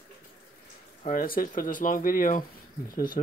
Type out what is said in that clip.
Alright, that's it for this long video. This is